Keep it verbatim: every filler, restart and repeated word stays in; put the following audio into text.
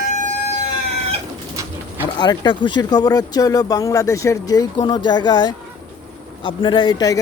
আর আরেকটা খুশির খবর হচ্ছে হলো বাংলাদেশের যেই কোনো জায়গায় আপনারা এই টাইগার।